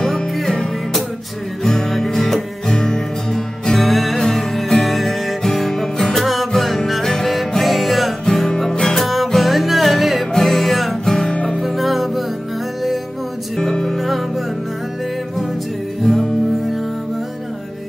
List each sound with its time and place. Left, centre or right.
1.6 s music: centre
8.7 s music: centre
9.0 s music: centre
13.6 s music: centre
13.9 s music: centre
16.0 s music: centre